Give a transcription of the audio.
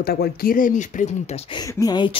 Cualquiera de mis preguntas me ha hecho.